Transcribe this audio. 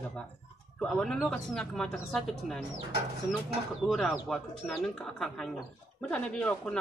Gaba. To a wannan lokacin ya kamata ka sake tunani, sannan kuma ka ɗora wato tunaninka akan hanya. Mutane da yawa kuna.